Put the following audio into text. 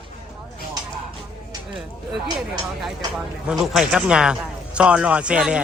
เออเออพี่เนี่ยเขาขายจะฟังเนี่ย มึงลูกไผ่กับยาซอรอแซ่แล